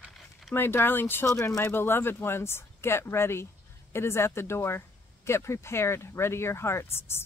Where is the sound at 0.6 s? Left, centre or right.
Left.